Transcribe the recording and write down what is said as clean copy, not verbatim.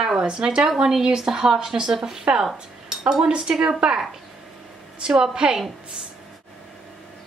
And I don't want to use the harshness of a felt. I want us to go back to our paints.